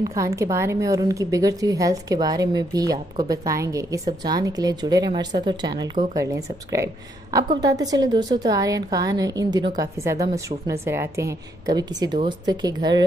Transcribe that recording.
खान के बारे में और उनकी बिगड़ती हुई हेल्थ के बारे में भी आपको बताएंगे। ये सब जानने के लिए जुड़े रहे हमारे साथ और चैनल को कर लें सब्सक्राइब। आपको बताते चले दोस्तों, तो आर्यन खान इन दिनों काफ़ी ज़्यादा मसरूफ़ नजर आते हैं। कभी किसी दोस्त के घर।